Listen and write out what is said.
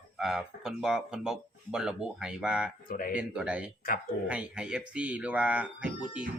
เพิ่นบ่ระบุให้ว่า ตัวใด เป็นตัวใด ครับปู ให้ FC หรือว่าให้ผู้ที่